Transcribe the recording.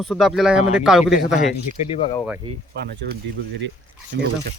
सुद्धा आपल्याला ह्यामध्ये काळोख दिसत आहे. आणि इकडली बघा बघा, ही पानाची रुंदी वगैरे तुम्ही बघू शकता.